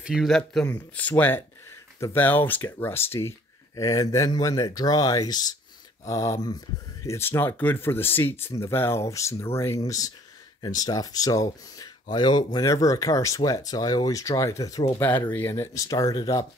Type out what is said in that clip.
If you let them sweat, the valves get rusty, and then when it dries, it's not good for the seats and the valves and the rings and stuff. So whenever a car sweats, I always try to throw a battery in it and start it up.